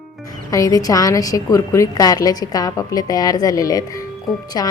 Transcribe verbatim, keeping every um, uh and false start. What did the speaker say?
आणि इथे छान असे कुरकुरीत कारल्याचे काप आपले तयार झालेले आहेत. खूप छान.